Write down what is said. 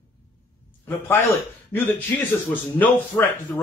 But Pilate knew that Jesus was no threat to the